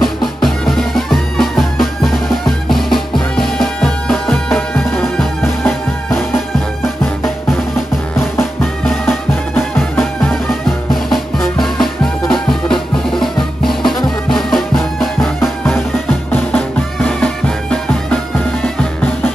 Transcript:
(no speech)